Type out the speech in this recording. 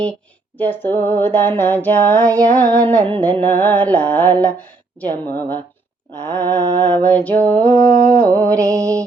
જસોદાના જાયા નંદના લાલા, જમવા આવજો રે.